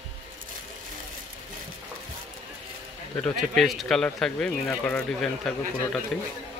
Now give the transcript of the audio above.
তো এটা হচ্ছে পেস্ট কালার থাকবে, মিনা করা ডিজাইন থাকবে পুরোটাতেই।